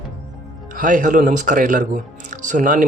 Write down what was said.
Hi, hello, ನಮಸ್ಕಾರ ಎಲ್ಲರಿಗೂ. So ನಾನು.